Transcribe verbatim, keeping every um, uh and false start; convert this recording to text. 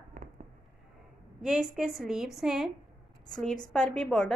ये इसके स्लीव्स हैं, स्लीव्स पर भी बॉर्डर।